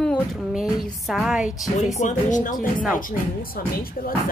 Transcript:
Outro meio, site, Por enquanto a gente não tem site nenhum, somente pelo WhatsApp.